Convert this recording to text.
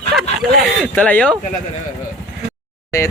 चला येऊ. चला चला हो.